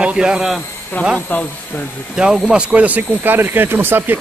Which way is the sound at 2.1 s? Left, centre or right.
Centre.